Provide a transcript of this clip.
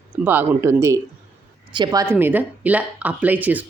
బాగుంటుంది. చపాతి మీద ఇలా అప్లై చేసుకు.